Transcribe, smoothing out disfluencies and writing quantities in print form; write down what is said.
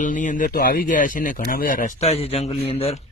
અંદર તો આવી ગયા છે ને ઘણા બધા રસ્તા છે જંગલની અંદર.